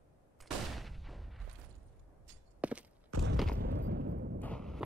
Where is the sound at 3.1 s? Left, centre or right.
Right.